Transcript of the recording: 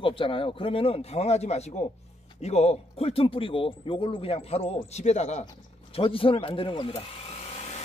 없잖아요. 그러면은 당황하지 마시고 이거 콜튼 뿌리고 요걸로 그냥 바로 집에다가 저지선을 만드는 겁니다.